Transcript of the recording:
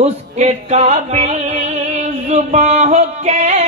उसके काबिल जुबां हो।